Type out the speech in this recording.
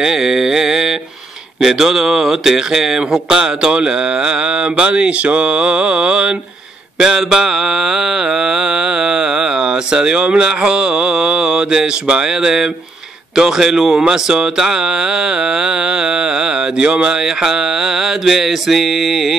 לדורותיכם חוקת עולם. בראשון ב-14 יום לחודש בערב תאכלו מצות עד יום 21.